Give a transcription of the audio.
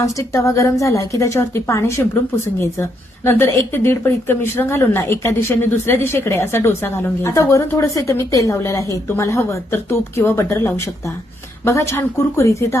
Nonstick तवा गरम झाला की त्याच्यावरती पाणी शिंपडून पुसून घ्यायचं. नंतर 1 ते 1.5 पळी इतकं मिश्रण घालून ना एका दिशेने दुसऱ्या दिशेकडे असा डोसा घालून घ्यायचा. आता वरून थोडंसं इथं मी तेल लावलेलं आहे. तुम्हाला हवं तर तूप किंवा बटर लावू शकता. बघा, छान कुरकुरीत इथं.